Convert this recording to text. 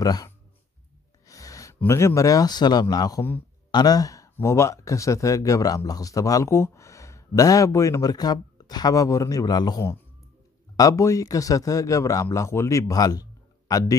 መጀመርያ ሰላም ንዓኹም። ኣነ ሞባእ ከሰተ ገብረ ኣምላኽ ዝተባሃልኩ ዳሃይ ኣቦይ ንምርካብ ተሓባበሩኒ ይብል ኣለኹ። ኣቦይ ከሰተ ገብረ ኣምላኽ ወልዲ ይበሃል። ዓዲ።